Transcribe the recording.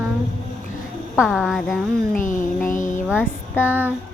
పాదం నేనై వస్తా.